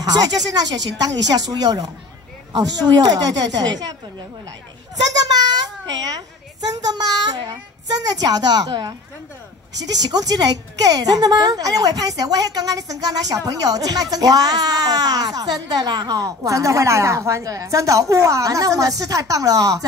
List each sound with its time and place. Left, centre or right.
0.0 s speech: right
3.0 s a child's voice: right
5.3 s a sound: right
6.7 s a child's voice: right
10.1 s speech: right